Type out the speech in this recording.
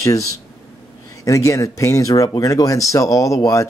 And again, the paintings are up. We're going to go ahead and sell all the watches.